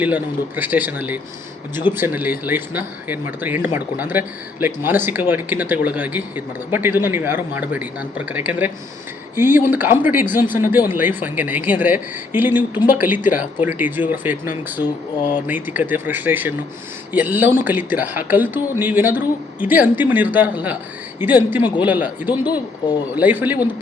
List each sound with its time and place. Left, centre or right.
0.0 s speech: centre
22.4 s speech: centre
23.1 s speech: centre